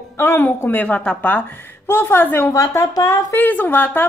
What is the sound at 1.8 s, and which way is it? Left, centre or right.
A woman's voice, left.